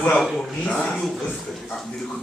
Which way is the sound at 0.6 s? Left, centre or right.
Left.